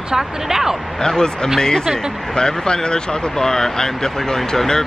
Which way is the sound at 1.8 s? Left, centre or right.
Centre.